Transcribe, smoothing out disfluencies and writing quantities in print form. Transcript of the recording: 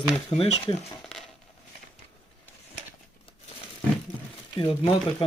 Книжки. І одна така.